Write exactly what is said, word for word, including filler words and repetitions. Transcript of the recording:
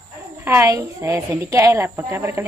Hai, saya Sandy K L. Apa kabar kalian?